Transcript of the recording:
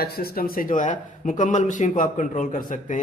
System से जो है मुकम्मल मशीन को आप कंट्रोल कर सकते हैं।